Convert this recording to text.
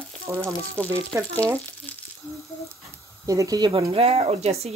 और हम इसको वेट करते हैं। ये देखिए ये बन रहा है और जैसे।